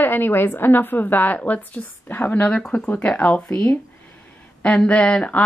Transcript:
Anyways, enough of that. Let's just have another quick look at Elphie. And then